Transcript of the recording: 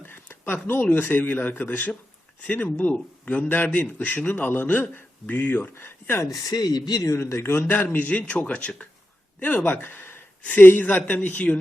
Bak ne oluyor sevgili arkadaşım? Senin bu gönderdiğin ışının alanı büyüyor. Yani S'yi bir yönünde göndermeyeceğin çok açık. Değil mi? Bak S'yi zaten iki yönünde.